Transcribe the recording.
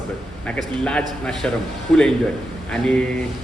ना कसली लाज ना शरम, फुल एन्जॉय. आणि.